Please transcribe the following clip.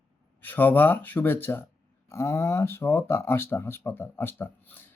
সভা, শুভেচ্ছা। আ স তা আস্তা, হাসপাতাল, আস্তা।